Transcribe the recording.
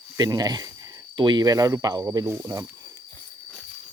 เป็นไง ตุยไปแล้วหรือเปล่าก็ไม่รู้นะครับ